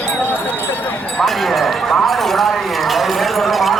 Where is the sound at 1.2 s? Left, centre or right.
Centre.